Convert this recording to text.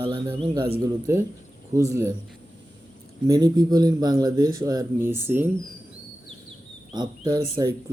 এবং গাছগুলোতে খুঁজলেন। Many people in Bangladesh were missing after cyclone.